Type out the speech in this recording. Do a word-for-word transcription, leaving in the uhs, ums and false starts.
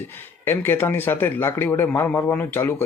એમ કહેતાની સાથે જ લાકડી વડે માર મારવાનું ચાલુ કર્યું.